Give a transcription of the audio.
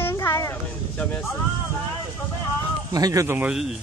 开了。下面是。那个怎么？